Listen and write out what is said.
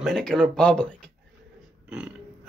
Dominican Republic.